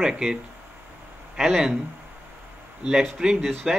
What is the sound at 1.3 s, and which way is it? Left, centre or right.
Speech, centre.